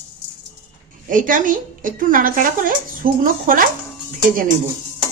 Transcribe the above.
এইটা আমি একটু নাড়াচাড়া করে শুকনো খোলায় ভেজে নেব।